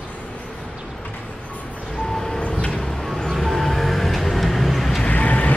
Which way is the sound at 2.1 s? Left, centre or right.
Centre.